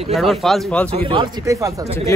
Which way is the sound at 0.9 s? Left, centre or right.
Centre.